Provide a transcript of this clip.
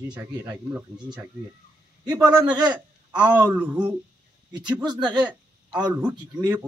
Shakeu ighi akemi lo khunjuni shakeu ye. Hipau lono ghi Alhou ithipuzü no ghi Alhou kikimiye hipau.